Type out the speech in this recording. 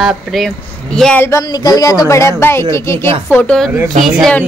बाप रे, ये एल्बम निकल गया तो बड़े अब्बा एक एक एक एक फोटो खींच रहे।